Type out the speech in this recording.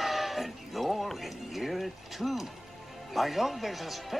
And you're in year two. I know there's a